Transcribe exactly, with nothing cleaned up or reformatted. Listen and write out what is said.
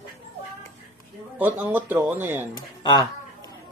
Ot ang otro, ano yan? Ah.